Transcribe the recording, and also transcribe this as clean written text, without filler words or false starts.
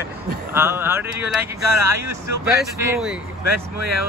How did you like it, Gaurav? Are you super Best movie. Best movie ever.